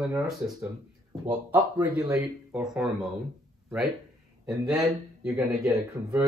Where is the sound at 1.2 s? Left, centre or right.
Centre.